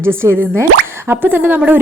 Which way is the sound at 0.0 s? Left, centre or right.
Right.